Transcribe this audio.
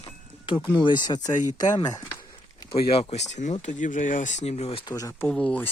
Торкнулися цієї теми по якості, ну тоді вже я снімлю ось теж полуось.